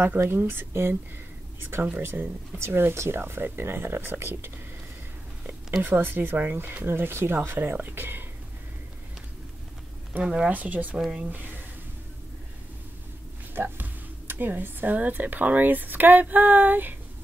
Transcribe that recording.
Black leggings and these Converse, and it's a really cute outfit, and I thought it was so cute. And Felicity's wearing another cute outfit I like. And the rest are just wearing stuff. Anyway, so that's it. Palmery, subscribe, bye!